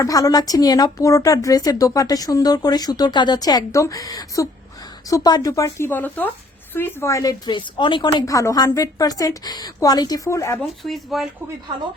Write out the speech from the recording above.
ভালো লাগছে নিয়ে নাও। পুরোটা ড্রেসের দোপাট্টা সুন্দর করে সুতোর কাজ আছে, একদম সুপার ডুপার কি বলতো সুইস ভয়েলের ড্রেস, অনেক অনেক ভালো, 100% কোয়ালিটিফুল এবং সুইস ভয়েল খুবই ভালো।